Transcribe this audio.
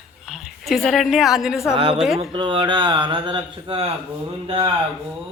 చూసారండి ఆంజనేయ స్వామి. ఆపద ముక్కుల వాడ, అనాథ రక్షక గోవిందా.